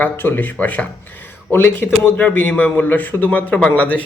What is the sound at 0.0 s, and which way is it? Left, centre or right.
Speech, left.